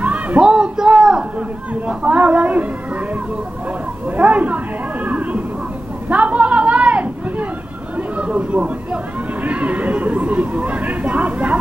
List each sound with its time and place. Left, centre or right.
0.0 s music: right
0.4 s a sound: centre
1.7 s speech: right
4.2 s speech: right
6.0 s a sound: right
8.2 s speech: right